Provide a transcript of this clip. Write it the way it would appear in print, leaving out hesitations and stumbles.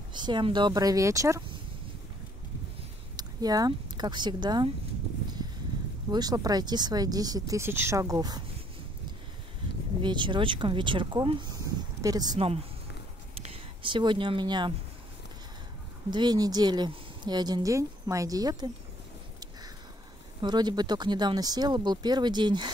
Всем добрый вечер. Я, как всегда, вышла пройти свои 10 тысяч шагов. Вечерочком, вечерком перед сном. Сегодня у меня 2 недели и один день моей диеты. Вроде бы только недавно села, был первый день.